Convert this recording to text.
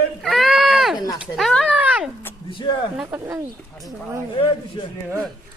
দিছে।